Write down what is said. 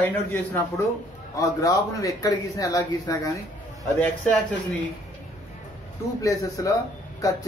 Find out చేసినప్పుడు ఆ graph నువ్వు ఎక్కడ గీసినా ఎలా గీసినా కానీ అది ఎక్స్ యాక్సెస్ని టూ ప్లేసెస్లో కట్.